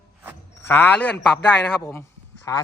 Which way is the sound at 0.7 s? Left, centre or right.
Centre.